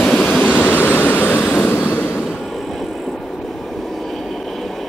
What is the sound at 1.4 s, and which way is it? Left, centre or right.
Vehicle, left.